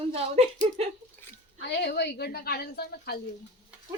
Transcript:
जाऊ दे. अरे हे बघ, इकडनं काढायला सांग ना खाली येऊन.